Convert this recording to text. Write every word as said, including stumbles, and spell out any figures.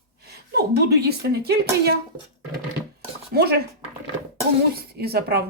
Ну, буду їсти не тільки я. Може, комусь і заправлю.